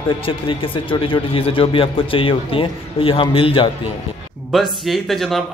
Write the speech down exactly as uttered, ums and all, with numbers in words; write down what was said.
अच्छे तरीके से छोटी छोटी चीज़ें जो भी आपको चाहिए होती हैं वो यहाँ मिल जाती हैं। बस यही था जनाब।